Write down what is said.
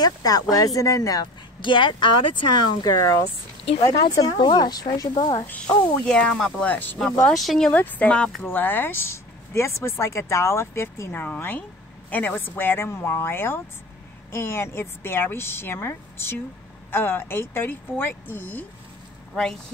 If that wasn't enough, get out of town, girls. You forgot the blush. Where's your blush? Oh, yeah, my blush. Your blush and your lipstick. My blush. This was like $1.59, and it was Wet n Wild, and it's Berry Shimmer 834E right.